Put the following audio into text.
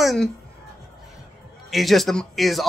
Is